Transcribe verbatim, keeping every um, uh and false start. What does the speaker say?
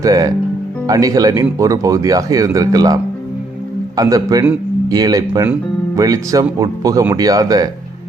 அணிகலனின் ஒரு பகுதியாக இருந்திருக்கலாம். அந்த பெண் ஏழை பெண், வெளிச்சம் உட்புக முடியாத.